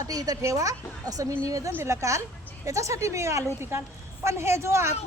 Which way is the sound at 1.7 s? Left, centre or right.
Right.